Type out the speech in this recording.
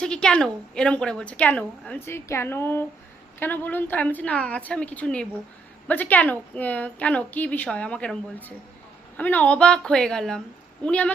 কি কেন এরম করে বলছে কেন? আমি বলছি কেন কেন বলুন তো? আমি বলছি না আছে, আমি কিছু নেব। বলছে কেন কেন কী বিষয়, আমাকে এরম বলছে। আমি না অবাক হয়ে গেলাম। উনি আমাকে।